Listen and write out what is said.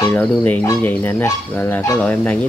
Thì loại đuôi liền như vậy nè anh, là cái loại em đang giới.